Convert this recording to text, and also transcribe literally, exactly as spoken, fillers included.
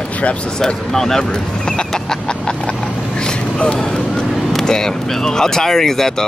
Traps the size of Mount Everest. Damn. How tiring is that though?